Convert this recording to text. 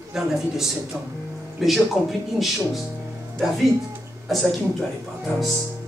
Dans la vie de cet homme. Mais j'ai compris une chose. David azalaki moto ya repentance.